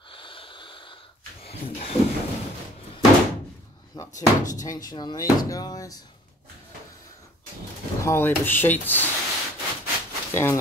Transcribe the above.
Not too much tension on these guys. A whole heap of sheets down.